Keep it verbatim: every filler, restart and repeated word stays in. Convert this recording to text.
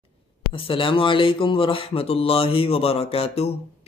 Assalamu alaikum wa rahmatullahi wa barakatuh.